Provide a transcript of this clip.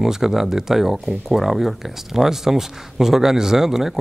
Música da Taió com coral e orquestra. Nós estamos nos organizando, né?